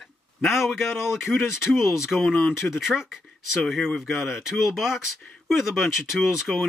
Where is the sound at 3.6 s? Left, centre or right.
Centre.